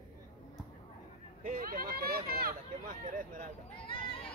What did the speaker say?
Sí, ¿qué más querés, Esmeralda? ¿Qué más querés, Esmeralda?